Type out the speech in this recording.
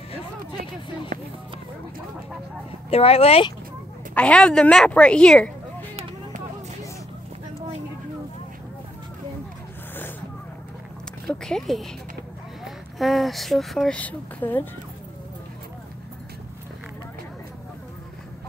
This will take us into where are we going? The right way? I have the map right here. Okay, I'm gonna follow you. I'm following you too. Again. Okay. So far so good.